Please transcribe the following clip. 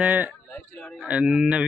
है।